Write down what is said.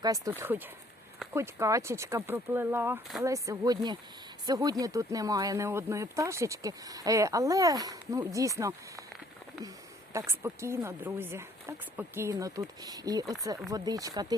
Якась тут хоч качечка проплила, але сьогодні тут немає ні одної пташечки. Але, ну, дійсно, так спокійно, друзі, так спокійно тут. І оце водичка.